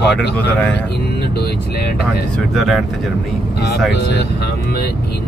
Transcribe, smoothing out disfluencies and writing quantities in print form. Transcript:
Border गुजर आए हैं। इन डॉइचलैंड। हाँ जी, स्विट्जरलैंड से जर्मनी इस साइड से। हम इन।